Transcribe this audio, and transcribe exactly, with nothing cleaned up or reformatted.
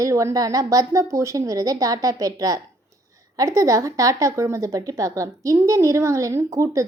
ஒன்றான பத்ம பூஷன் விருதை டாடா பெற்றார். அடுத்ததாக டாடா குழுமத்தை பற்றி பார்க்கலாம். இந்திய நிறுவனங்களின் கூட்டு.